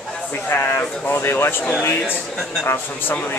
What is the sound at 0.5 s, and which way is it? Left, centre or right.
Speech, left.